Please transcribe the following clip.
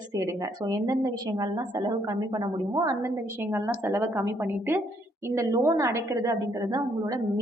தேடுங்க. ஸோ எந்தெந்த விஷயங்கள்லாம் செலவு கம்மி பண்ண முடியுமோ அந்தந்த விஷயங்கள்லாம் செலவை கம்மி பண்ணிவிட்டு இந்த லோன் அடைக்கிறது அப்படிங்கிறது தான் உங்களோட.